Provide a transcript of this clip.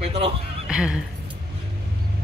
Petro.